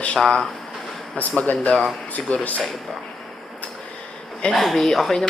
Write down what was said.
Siya. Mas maganda siguro sa iba. Anyway, okay naman.